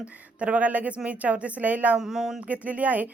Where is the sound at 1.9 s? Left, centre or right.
Centre.